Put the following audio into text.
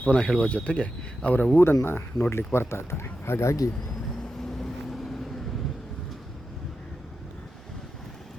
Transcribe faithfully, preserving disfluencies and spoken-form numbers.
ಹೇಳುವ ಜೊತೆಗೆ ಅವರ ಊರನ್ನು ನೋಡಲಿಕ್ಕೆ ಬರ್ತಾ ಇದ್ದಾರೆ. ಹಾಗಾಗಿ.